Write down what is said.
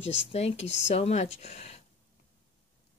Just thank you so much.